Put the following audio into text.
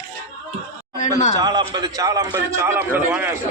சால 50, சால 50, சால 50 வாங்க.